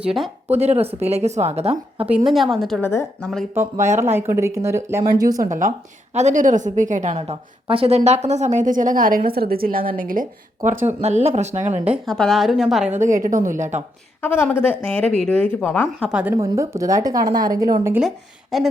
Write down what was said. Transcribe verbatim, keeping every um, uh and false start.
രുചിയുടെ പുതിയൊരു റെസിപ്പിയിലേക്ക് സ്വാഗതം. അപ്പോൾ ഇന്ന് ഞാൻ വന്നിട്ടുള്ളത് നമ്മളിപ്പം വൈറലായിക്കൊണ്ടിരിക്കുന്ന ഒരു ലെമൺ ജ്യൂസ് ഉണ്ടല്ലോ, അതിന്റെ ഒരു റെസിപ്പിക്കായിട്ടാണ് കേട്ടോ. പക്ഷേ ഇത് ഉണ്ടാക്കുന്ന സമയത്ത് ചില കാര്യങ്ങൾ ശ്രദ്ധിച്ചില്ല എന്നുണ്ടെങ്കിൽ കുറച്ച് നല്ല പ്രശ്നങ്ങളുണ്ട്. അപ്പോൾ അതാരും ഞാൻ പറയുന്നത് കേട്ടിട്ടൊന്നുമില്ല കേട്ടോ. അപ്പോൾ നമുക്കിത് നേരെ വീഡിയോയിലേക്ക് പോവാം. അപ്പോൾ അതിന് മുൻപ് പുതുതായിട്ട് കാണുന്ന ആരെങ്കിലും ഉണ്ടെങ്കിൽ എന്റെ